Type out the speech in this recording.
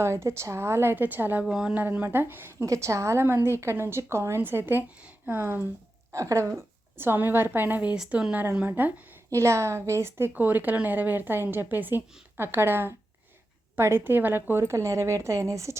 అయితే చాలా బాగున్నారనమాట. ఇంకా చాలామంది ఇక్కడ నుంచి కాయిన్స్ అయితే అక్కడ స్వామివారి పైన వేస్తూ ఉన్నారనమాట. ఇలా వేస్తే కోరికలు నెరవేరుతాయని చెప్పేసి, అక్కడ పడితే వాళ్ళ కోరికలు నెరవేరుతాయి అనేసి.